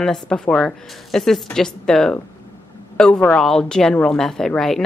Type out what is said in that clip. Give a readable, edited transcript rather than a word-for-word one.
This before. This is just the overall general method, right?